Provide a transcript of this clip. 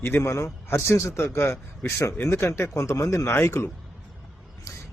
ఇది మనం హర్షించదగ్గ విషయం. ఎందుకంటే కొంతమంది నాయకులు